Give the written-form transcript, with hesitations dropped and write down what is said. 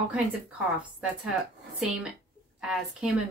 All kinds of coughs. That's how, same as chamomile.